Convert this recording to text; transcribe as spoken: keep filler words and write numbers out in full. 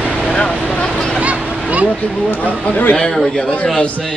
We're working, we're working. There we go. There we go. That's what I was saying.